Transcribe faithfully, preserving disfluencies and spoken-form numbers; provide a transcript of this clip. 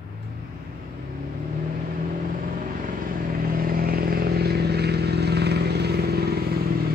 (no speech)